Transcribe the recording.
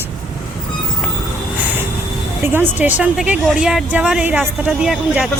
Tollygunge station থেকে গড়িয়াহাট যাওয়ার এই রাস্তাটা দিয়ে এখন যাচ্ছি।